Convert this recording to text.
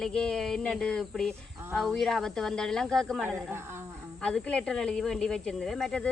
என்னண்டு இப்படி உயிராபத்து வந்தாலெல்லாம் கேட்க மாட்டேன். அதுக்கு லெட்டர் எழுதி வேண்டி வச்சிருந்தேன். மற்றது.